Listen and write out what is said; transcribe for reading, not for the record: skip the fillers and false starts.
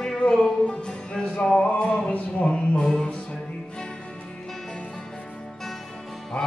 Road, there's always one more city.